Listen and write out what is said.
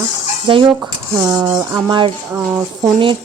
যাই হোক, আমার ফোনের।